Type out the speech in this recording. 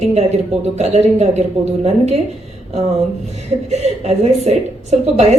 ಆಗಿರ್ಬೋದು, ಕಲರಿಂಗ್ ಆಗಿರ್ಬೋದು, ನನಗೆ as I said ಸ್ವಲ್ಪ ಭಯ.